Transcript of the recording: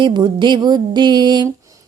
బుద్ధి బుద్ధి.